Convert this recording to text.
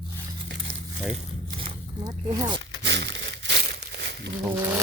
เฮ้ย หมดแล้ว ของเขา